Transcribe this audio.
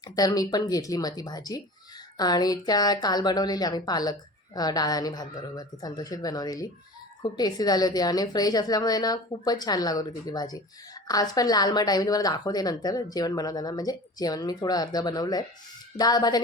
तर मी पण घेतली मग ती भाजी. आणि इतक्या काल बनवलेली आम्ही पालक डाळ आणि भात बरोबर, ती संतोषीच बनवलेली, खूप टेस्टी झाली होती आणि फ्रेश असल्यामुळे ना खूपच छान लागत होती ती भाजी. आज पण लाल मट आहे, मी तुम्हाला दाखवते नंतर जेवण बनवताना. म्हणजे जेवण मी थोडं अर्धं बनवलं आहे, डाळ भात आणि.